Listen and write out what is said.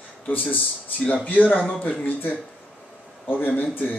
Entonces, si la piedra no permite, obviamente.